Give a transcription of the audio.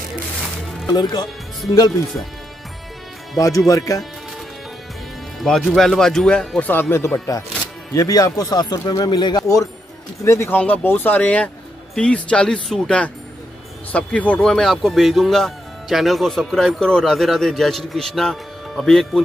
Colour का single piece है, बाजू वर्क है, बाजू वेल बाजू है और साथ में दुपट्टा है। ये भी आपको 700 रुपये में मिलेगा। और कितने दिखाऊंगा, बहुत सारे हैं, 30-40 सूट हैं, सबकी फोटो मैं आपको भेज दूंगा। चैनल को सब्सक्राइब करो। राधे राधे, जय श्री कृष्णा। अभी एक।